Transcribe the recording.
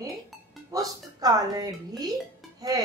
पुस्तकालय भी है।